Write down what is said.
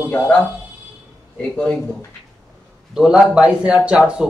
11, 1 और 1 2, 2,22,400।